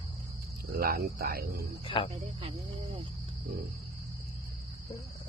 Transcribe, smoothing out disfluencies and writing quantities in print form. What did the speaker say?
หลานตาย ครับ ไปด้วยค่ะเด้อ